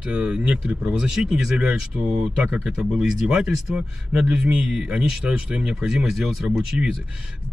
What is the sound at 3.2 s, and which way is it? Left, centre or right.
Speech, right.